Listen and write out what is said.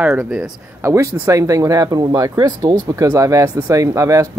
Tired of this. I wish the same thing would happen with my crystals, because I've asked the